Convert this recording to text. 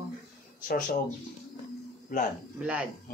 Source of blood. Blood.